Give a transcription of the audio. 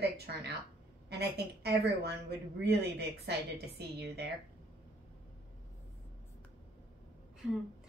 Big turnout, and I think everyone would really be excited to see you there.